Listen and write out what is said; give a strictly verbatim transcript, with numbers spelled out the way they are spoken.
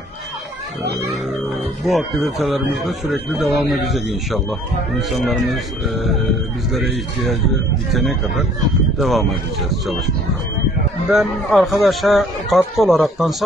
E, bu aktivitelerimiz de sürekli devam edecek inşallah. İnsanlarımız e, bizlere ihtiyacı bitene kadar devam edeceğiz çalışmalara. Ben arkadaşa katkı olaraktansa.